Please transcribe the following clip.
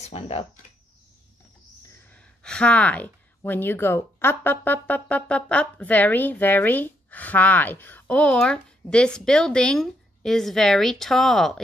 This one though. High. When you go up, up, up, up, up, up, up, very, very high. Or this building is very tall.